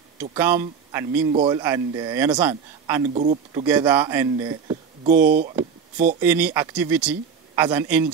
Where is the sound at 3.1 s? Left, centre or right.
Centre.